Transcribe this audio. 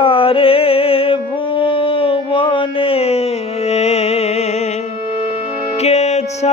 ভুবনে কে।